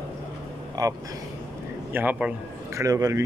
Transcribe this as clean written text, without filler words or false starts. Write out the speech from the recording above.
आप यहाँ पर खड़े होकर भी।